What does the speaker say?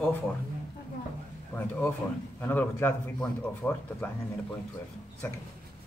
0.04، 0.04. فنضرب 3 في 0.04 تطلع لنا من 0.12 second.